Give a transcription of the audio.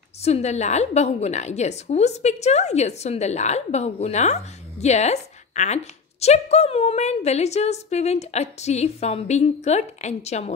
Sundarlal Bahuguna. Yes, whose picture? Yes, Sundarlal Bahuguna. Yes, and Chipko movement, villagers prevent a tree from being cut in Chamoli.